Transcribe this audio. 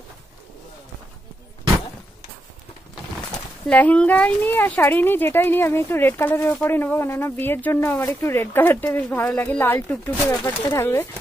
লেহেঙ্গাই নিই আর শাড়ি নিই, যেটাই নিই আমি একটু রেড কালারের ওপরে নেবো, কেননা বিয়ের জন্য আমার একটু রেড কালারটা বেশ ভালো লাগে, লাল টুকটুকে ব্যাপারটা থাকবে।